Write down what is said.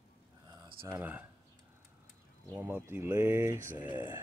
I was trying to warm up these legs and